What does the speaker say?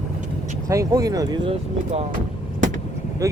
사장님 고기는 어디 들었습니까?